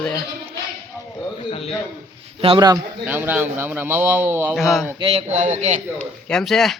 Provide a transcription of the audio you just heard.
રામ રામ. રામ રામ રામ રામ. આવો આવો આવો. આવો કે એક આવો કે. કેમ છે?